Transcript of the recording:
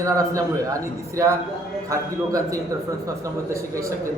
येणार असल्यामुळे आणि दुसऱ्या खाजगी लोकांचे इंटरफरन्स नसल्यामुळे तशी काही शक्यता.